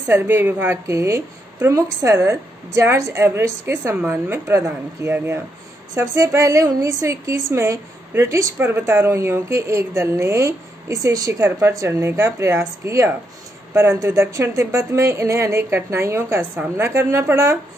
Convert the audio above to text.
सर्वे विभाग के प्रमुख सर जॉर्ज एवरेस्ट के सम्मान में प्रदान किया गया। सबसे पहले 1921 में ब्रिटिश पर्वतारोहियों के एक दल ने इसे शिखर पर चढ़ने का प्रयास किया, परंतु दक्षिण तिब्बत में इन्हें अनेक कठिनाइयों का सामना करना पड़ा।